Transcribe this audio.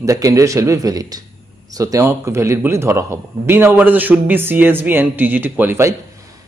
The candidate shall be valid. So তেওঁক valid বুলি ধৰা হ'ব। B number is should be CSB and TGT qualified.